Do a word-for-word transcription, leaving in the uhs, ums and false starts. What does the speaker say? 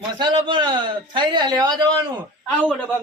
મસાલો પણ થઈ રહ્યા, લેવા જવાનું. આવો ડબ્બા.